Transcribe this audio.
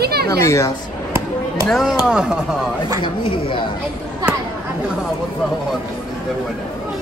Amigas. No, es mi amiga. En tu cara. No, por favor, es buena.